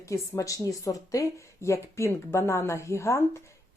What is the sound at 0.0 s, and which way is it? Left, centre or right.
A woman's voice, left.